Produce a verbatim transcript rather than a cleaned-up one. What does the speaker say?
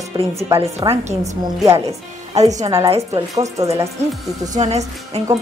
Principales rankings mundiales. Adicional a esto, el costo de las instituciones en